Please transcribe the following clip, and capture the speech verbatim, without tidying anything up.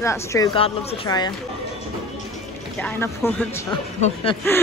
That's true, God loves a trier. Get Einapple.